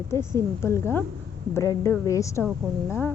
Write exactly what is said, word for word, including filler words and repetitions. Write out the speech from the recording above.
అయితే సింపుల్గా bread waste అవ్వకుండా.